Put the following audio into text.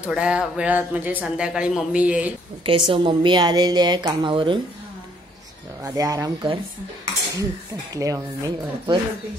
थोड्या वेळात म्हणजे संध्याकाळी मम्मी येईल. Okay, so mummy आलेली आहे कामावरून. आधी आराम कर, थकले मम्मी भरपूर.